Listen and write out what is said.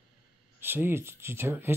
See,